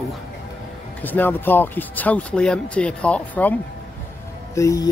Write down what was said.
Because now the park is totally empty apart from the